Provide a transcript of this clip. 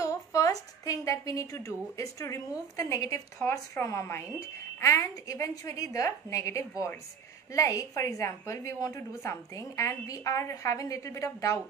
So first thing that we need to do is to remove the negative thoughts from our mind and eventually the negative words. Like for example, we want to do something and we are having a little bit of doubt.